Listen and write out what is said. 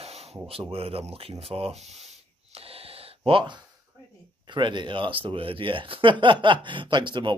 What's the word I'm looking for? What? Credit. Credit, oh, that's the word, yeah. Thanks to my